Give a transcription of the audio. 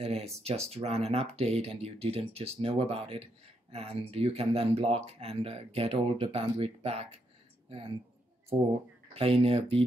That is just run an update and you didn't just know about it, and you can then block and get all the bandwidth back. And for playing a